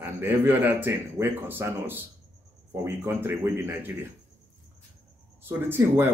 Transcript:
And every other thing wey concern us for we country wey be Nigeria. So the thing wey I